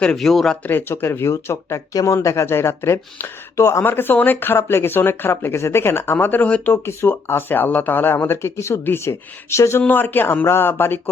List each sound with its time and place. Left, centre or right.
0.2 s speech: centre
0.6 s speech: left
9.8 s speech: left